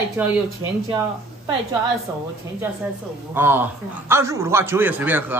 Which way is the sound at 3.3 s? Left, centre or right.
Centre.